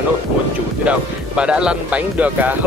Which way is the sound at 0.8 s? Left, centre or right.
Centre.